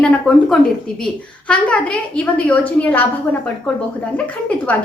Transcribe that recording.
ಕೊಂಡ್ಕೊಂಡಿರ್ತೀವಿ. ಹಾಗಾದ್ರೆ ಈ ಒಂದು ಯೋಜನೆಯ ಲಾಭವನ್ನ ಪಡ್ಕೊಳ್ಬಹುದಾ ಅಂದ್ರೆ ಖಂಡಿತವಾಗಿ.